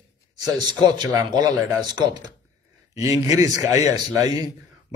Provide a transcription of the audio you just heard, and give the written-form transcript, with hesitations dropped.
Scotland qola la ydhaha, Scotka iyo Ingiriiska ayaa islaayey.